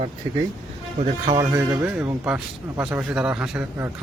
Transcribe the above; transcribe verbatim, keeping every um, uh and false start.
থেকেই ওদের খাবার হয়ে যাবে এবং পাশ পাশাপাশি তারা হাঁসের।